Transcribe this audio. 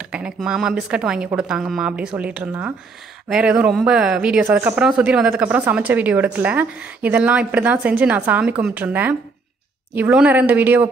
இருக்கேன். எனக்கு மாமா பிஸ்கட் வாங்கி கொடுத்தாங்கம்மா அப்படி சொல்லிட்டு இருந்தான். வேறு எதுவும் ரொம்ப வீடியோஸ் அதுக்கப்புறம் சுதீர் வந்ததுக்கப்புறம் சமைச்ச வீடியோ எடுக்கல. இதெல்லாம் இப்படி தான் செஞ்சு நான் சாமி கும்பிட்டுருந்தேன். இவ்வளோ நேரம் இந்த வீடியோவை.